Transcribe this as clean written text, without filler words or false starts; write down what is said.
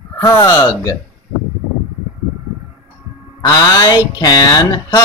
Hug. I can hug.